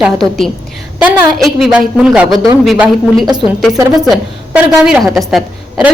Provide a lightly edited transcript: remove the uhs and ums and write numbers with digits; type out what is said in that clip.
राहत होती. त्यांना एक विवाहित मुलगा व दोन विवाहित मुली असून ते सर्वजण परगावी राहत असतात.